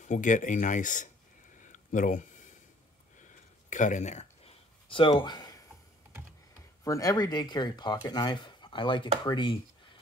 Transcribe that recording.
We'll get a nice little cut in there. So for an everyday carry pocket knife, I like a pretty